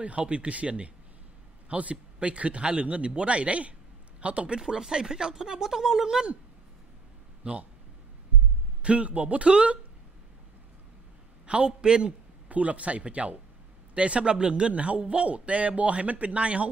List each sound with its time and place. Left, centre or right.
0.0 s a man's voice: right
4.6 s speech: centre
7.4 s a man's voice: right
8.8 s a man's voice: right
11.4 s a man's voice: right
12.4 s a man's voice: right